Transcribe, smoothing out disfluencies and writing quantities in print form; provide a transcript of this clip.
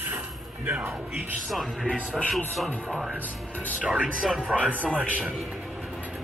Now each son pays special sun prize. Starting sun prize selection.